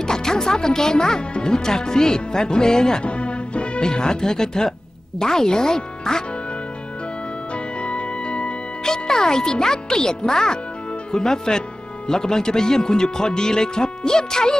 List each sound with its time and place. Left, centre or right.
0.0 s music: left
1.3 s speech: left
1.6 s speech: left
3.0 s music: left
3.8 s speech: left
7.5 s organ: left
8.8 s speech: left